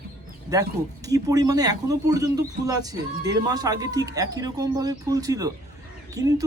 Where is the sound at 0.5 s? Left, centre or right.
Centre.